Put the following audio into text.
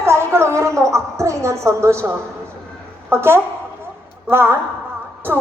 കൈകൾ ഉയരുന്നു അത്രയും ഞാൻ സന്തോഷമാണ്. ഓക്കെ, 1 2.